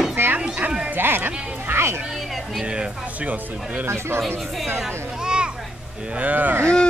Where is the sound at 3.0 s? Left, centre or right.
Right.